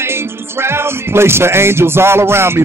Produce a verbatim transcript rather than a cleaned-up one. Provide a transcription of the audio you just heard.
Angels round me. Place your angels all around me.